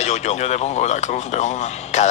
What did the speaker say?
Yo te pongo la cruz de una. Cada